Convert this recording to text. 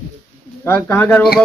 कहाँ घर बाबू?